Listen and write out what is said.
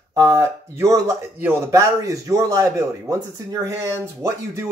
The battery is your liability. Once it's in your hands, what you do